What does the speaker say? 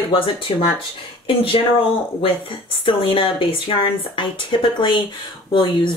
It wasn't too much. In general, with Stellina based yarns, I typically will use